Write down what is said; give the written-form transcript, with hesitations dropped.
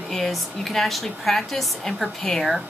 Is you can actually practice and prepare.